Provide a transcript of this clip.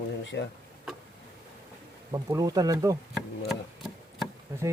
Ano siya. Pampulutan lang to. Kasi.